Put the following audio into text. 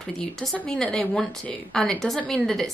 With you doesn't mean that they want to, and it doesn't mean that it's